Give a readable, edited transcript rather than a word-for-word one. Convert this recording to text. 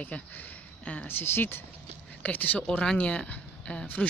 Als je ziet, krijgt hij zo oranje.